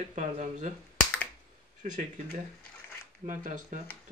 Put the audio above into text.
Bardağımızı şu şekilde makasla.